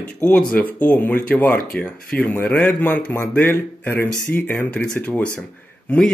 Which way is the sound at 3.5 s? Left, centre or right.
Left.